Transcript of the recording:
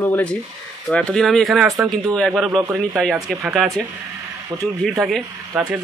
বলেছি। তো এতদিন আমি এখানে আসতাম কিন্তু একবারও ব্লগ করিনি, তাই আজকে ফাঁকা আছে, প্রচুর ভিড় থাকে। তো আজকে।